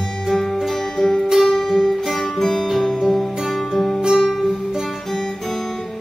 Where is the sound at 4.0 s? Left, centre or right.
Right.